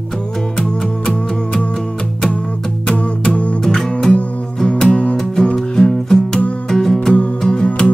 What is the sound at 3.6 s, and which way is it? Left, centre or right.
Music, centre.